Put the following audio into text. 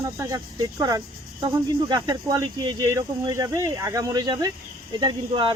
আপনার গাছ সেট করান তখন কিন্তু গাছের কোয়ালিটি এই যে এরকম হয়ে যাবে, আগা মরে যাবে, এটার কিন্তু আর।